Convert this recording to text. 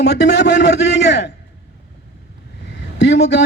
மட்டுமே பயன்படுத்துவீங்க. திமுக.